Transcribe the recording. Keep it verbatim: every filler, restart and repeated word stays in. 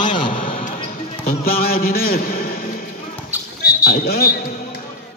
Punta kay Jeanette. Ay, up.